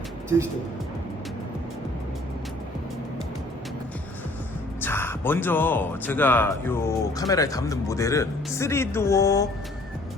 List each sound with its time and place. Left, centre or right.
4.8 s speech: centre